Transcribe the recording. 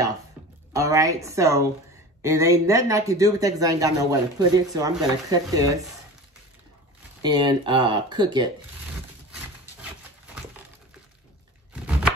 All right, so it ain't nothing I can do with that because I ain't got nowhere to put it. So I'm going to cut this and cook it.